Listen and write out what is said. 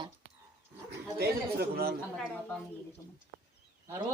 त्याचं दुसरं कोण आणलं? पाहुणे गेले.